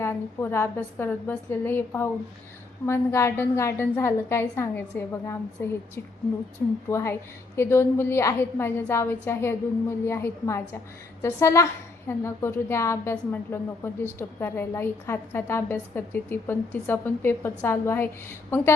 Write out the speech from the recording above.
आणि पोरं अभ्यास करत बसलेलं हे पाहून मन गार्डन गार्डन झालं. काय सांगायचं आहे. बघा, आमचं हे चिटणू चुंटू आहे. हे दोन मुली आहेत माझ्या जावेच्या, ह्या दोन मुली आहेत माझ्या. तर चला, ह्यांना करू द्या अभ्यास. म्हटलं नको डिस्टर्ब करायला. ही खात खात अभ्यास करते ती पण, तिचा पण पेपर चालू आहे. मग त्या.